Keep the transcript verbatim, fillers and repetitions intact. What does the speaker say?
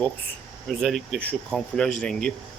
Box. Özellikle şu kamuflaj rengi.